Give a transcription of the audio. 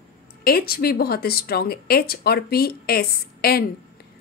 H भी बहुत strong है, H और P S N।